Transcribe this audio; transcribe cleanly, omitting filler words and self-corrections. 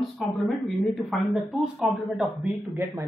Complement, we need to find the 2's complement of B to get minus.